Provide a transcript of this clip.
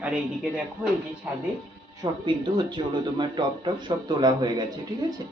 আর এইদিকে দেখো এই যে ছাদে সব কিন্তু হচ্ছে হলো তোমার টপ টপ সব তোলা হয়ে গেছে, ঠিক আছে।